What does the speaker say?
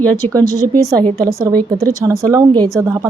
या चिकनचे जे पीस आहे त्याला सर्व एकत्रित छान असं लावून घ्यायचं. 10